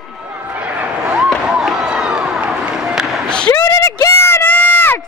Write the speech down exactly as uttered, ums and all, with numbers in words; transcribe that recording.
Shoot it again, Axe!